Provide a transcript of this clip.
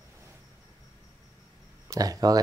Đây, có.